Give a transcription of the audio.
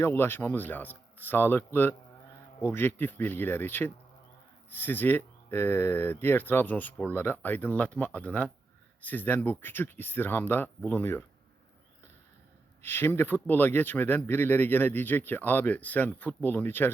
Ulaşmamız lazım. Sağlıklı, objektif bilgiler için sizi diğer Trabzonsporları aydınlatma adına sizden bu küçük istirhamda bulunuyorum. Şimdi futbola geçmeden birileri gene diyecek ki abi sen futbolun içerisinde